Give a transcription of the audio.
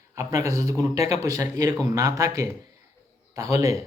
আপনার কাছে যদি কোনো টাকা পয়সা এরকম না থাকে, তাহলে।